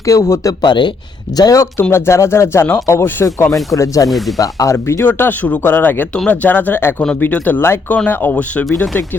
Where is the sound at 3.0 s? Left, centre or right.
Left.